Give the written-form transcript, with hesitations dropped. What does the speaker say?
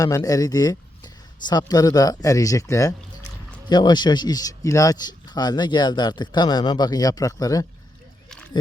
Hemen eridi. Sapları da eriyecekler. Yavaş yavaş ilaç haline geldi artık. Tamamen bakın yaprakları.